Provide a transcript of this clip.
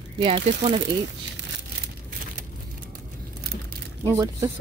Yeah, just one of each. Well, what's this